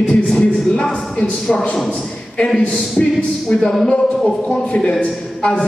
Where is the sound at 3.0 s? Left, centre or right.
Centre.